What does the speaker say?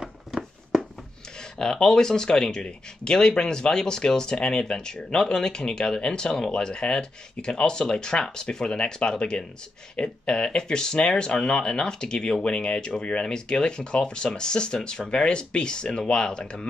Always on scouting duty, Gilly brings valuable skills to any adventure. Not only can you gather intel on what lies ahead, you can also lay traps before the next battle begins. If your snares are not enough to give you a winning edge over your enemies, Gilly can call for some assistance from various beasts in the wild and can